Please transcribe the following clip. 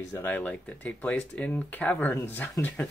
That I like that take place in caverns under